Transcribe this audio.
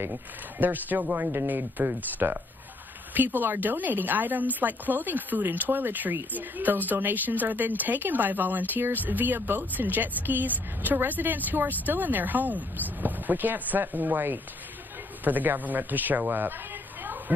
They're still going to need food stuff. People are donating items like clothing, food, and toiletries. Those donations are then taken by volunteers via boats and jet skis to residents who are still in their homes. We can't sit and wait for the government to show up.